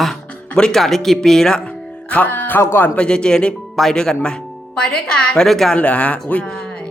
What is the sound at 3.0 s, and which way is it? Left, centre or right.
Speech, centre.